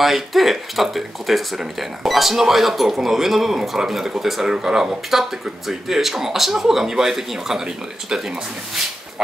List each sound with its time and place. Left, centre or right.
0.0 s speech: centre